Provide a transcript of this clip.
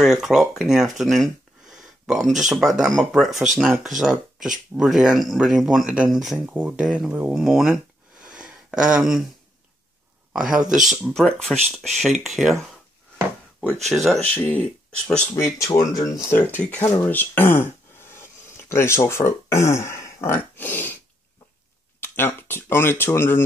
3 o'clock in the afternoon, but I'm just about to have my breakfast now because I just really haven't really wanted anything all day and all morning. I have this breakfast shake here, which is actually supposed to be 230 calories. Bloody sore throat. Alright. Yep, only 200.